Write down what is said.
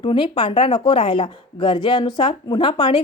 कुठूनही पांढरा नको राहायला. गरजेनुसार पुन्हा पाणी.